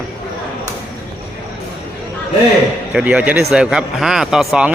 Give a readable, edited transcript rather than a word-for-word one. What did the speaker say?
เจ้าเดียวจะได้เสิร์ฟครับ5-2